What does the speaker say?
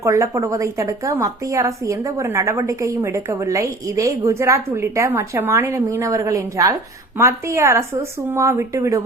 கொல்லப்படுவதை தடுக்க மத்திய அரசு எந்தவொரு நடவடிக்கையும் எடுக்கவில்லை. இதே குஜராத் உள்ளிட்ட மற்ற மாநில மீனவர்கள் என்றால் மத்திய அரசு சும்மா விட்டுவிடுமா?